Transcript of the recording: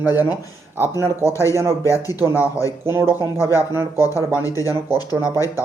যেন আপনার কথাই যেন ব্যথিত না হয়, কোনো রকমভাবে আপনার কথার বাণীতে যেন কষ্ট না পায়।